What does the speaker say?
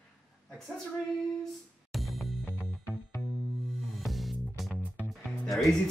Accessories! They're easy